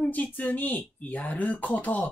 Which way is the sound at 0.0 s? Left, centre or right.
Centre.